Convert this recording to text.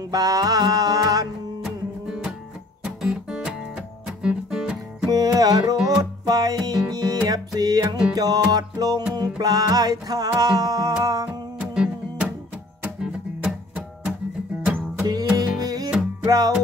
บาน เมื่อรถไฟเงียบเสียงจอดลงปลายทาง ชีวิตเรา